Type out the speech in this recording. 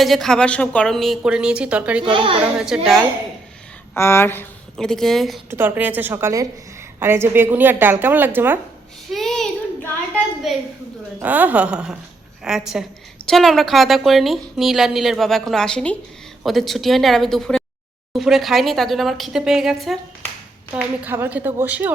এই যে খাবার সব গরম নিয়ে করে নিয়েছি, তরকারি গরম করা হয়েছে, ডাল, আর এদিকে একটু তরকারি আছে সকালের, আর এই যে বেগুনি আর ডাল। কেমন লাগছে মা? ডালটা বেশ সুন্দর আছে। আহা হা হা। আচ্ছা চলো আমরা খাওয়া দাওয়া করে নিই। নীল আর নীলের বাবা এখনো আসেনি, ওদের ছুটি হয়নি। আর আমি দুপুরে দুপুরে খাইনি, তার জন্য আমার খিদে পেয়ে গেছে, তো আমি খাবার খেতে বসি।